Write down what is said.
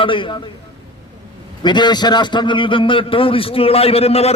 വിദേശ രാഷ്ട്രങ്ങളിൽ നിന്ന് ടൂറിസ്റ്റുകളായി വരുന്നവർ.